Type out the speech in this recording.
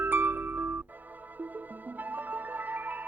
(no speech)